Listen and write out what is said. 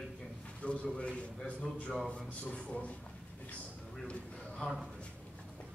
And goes away and has no job and so forth. It's really heartbreaking.